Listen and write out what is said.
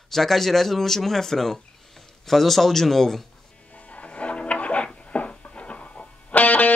Já cai direto no último refrão. Fazer o solo de novo.